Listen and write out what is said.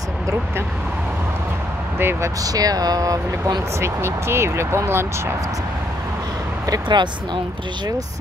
В группе, да и вообще в любом цветнике и в любом ландшафте. Прекрасно он прижился.